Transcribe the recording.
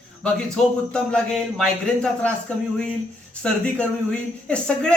बाकी झोप उत्तम लागेल, मायग्रेनचा त्रास कमी होईल, सर्दी कमी होईल, हे सगळे.